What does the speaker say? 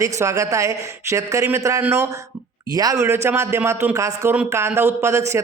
स्वागत आहे. शेतकरी मित्रांनो, या व्हिडिओच्या माध्यमातून खास करून कांदा उत्पादक.